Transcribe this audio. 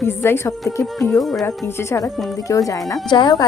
পিৎজাই সব থেকে প্রিয়, ওরা পিৎজা ছাড়া কোন দিকেও যায় না। যাই হোক।